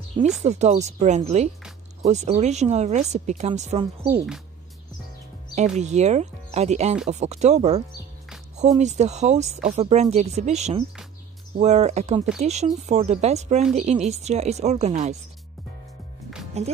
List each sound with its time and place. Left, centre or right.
0.4 s a woman's voice: right
5.5 s a woman's voice: right
16.6 s a woman's voice: right